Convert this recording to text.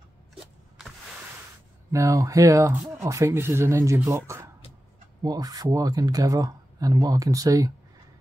Now here, I think this is an engine block, for what I can gather and what I can see.